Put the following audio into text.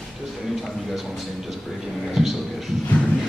Just anytime you guys want to sing, just break in. You guys are so good.